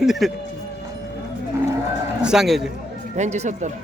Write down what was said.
सांगायचे? यांचे 70.